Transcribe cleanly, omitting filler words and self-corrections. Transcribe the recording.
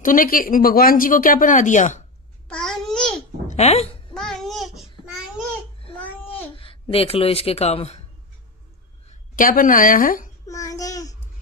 तूने भगवान जी को क्या बना दिया? पानी। है? पानी, पानी, पानी। देख लो इसके काम, क्या पहनाया है? पानी।